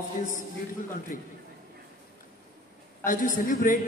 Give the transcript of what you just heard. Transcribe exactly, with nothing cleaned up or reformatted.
Of this beautiful country. As you celebrate.